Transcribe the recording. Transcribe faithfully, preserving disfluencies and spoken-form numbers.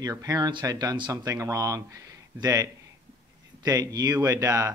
Your parents had done something wrong, that that you would uh,